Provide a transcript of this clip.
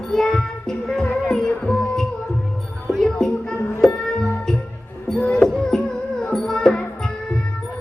อยากได้คู่ อยู่กับเขา คือชื่อว่าสาว